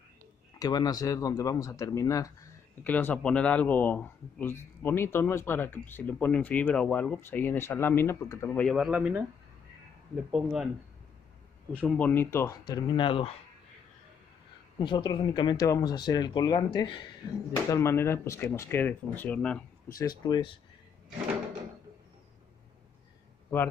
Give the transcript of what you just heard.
que van a ser donde vamos a terminar. Aquí le vamos a poner algo, pues, bonito, no es para que, pues, si le ponen fibra o algo, pues ahí en esa lámina, porque también va a llevar lámina, le pongan pues un bonito terminado. Nosotros únicamente vamos a hacer el colgante de tal manera pues que nos quede funcional. Pues esto es parte.